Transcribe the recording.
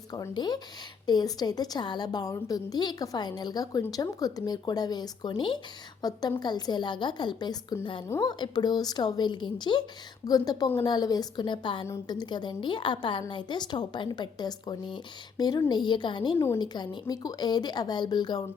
వేసుకోండి, టేస్ట్ అయితే చాలా బాగుంటుంది. ఇక ఫైనల్గా కొంచెం కొత్తిమీర కూడా వేసుకొని మొత్తం కలిసేలాగా కలిపేసుకున్నాను. ఇప్పుడు స్టవ్ వెలిగించి గుంత పొంగనాలు వేసుకునే ప్యాన్ ఉంటుంది కదండి, ఆ ప్యాన్ అయితే స్టవ్ పైన పెట్టేసుకొని మీరు నెయ్యి కానీ నూనె కానీ మీకు ఏది అవైలబుల్గా ఉంటే.